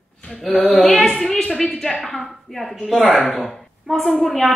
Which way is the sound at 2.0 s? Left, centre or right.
Centre.